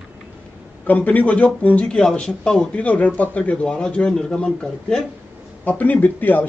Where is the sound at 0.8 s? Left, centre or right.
Left.